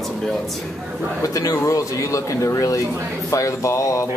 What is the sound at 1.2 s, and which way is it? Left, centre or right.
Speech, left.